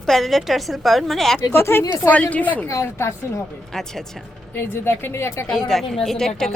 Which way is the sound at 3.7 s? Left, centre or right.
Centre.